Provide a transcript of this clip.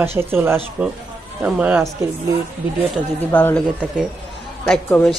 বাসায় চলে আসবো। আমার আজকের ভিডিওটা যদি ভালো লেগে থাকে লাইক, কমেন্ট।